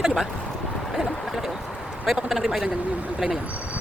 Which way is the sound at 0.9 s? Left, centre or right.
Centre.